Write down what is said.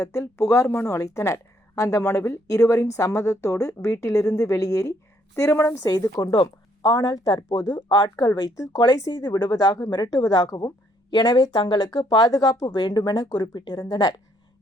புகார் மனு அளித்தனர். அந்த மனுவில் இருவரின் சம்மதத்தோடு வீட்டிலிருந்து வெளியேறி திருமணம் செய்து கொண்டோம். ஆனால் தற்போது ஆட்கள் வைத்து கொலை செய்து விடுவதாக மிரட்டுவதாகவும், எனவே தங்களுக்கு பாதுகாப்பு வேண்டுமென குறிப்பிட்டிருந்தனர்.